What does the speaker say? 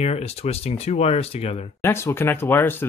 Here is twisting two wires together. Next, we'll connect the wires to